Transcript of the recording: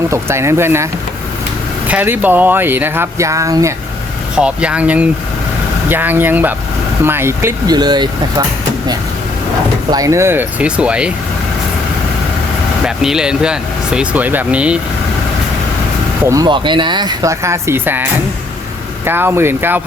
ตกใจนะเพื่อนนะ Carry Boy นะครับ ยางเนี่ย ขอบยางยังแบบใหม่กริบอยู่เลยนะครับ เนี่ย liner สวยๆ แบบนี้เลยเพื่อน สวยๆ แบบนี้ ผมบอกเลยนะ ราคา 499,000